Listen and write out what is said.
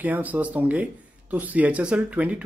आप स्वस्थ होंगे। तो CHSL